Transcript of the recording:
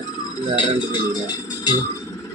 വേറെ രണ്ട് പുളിയില്ലേ?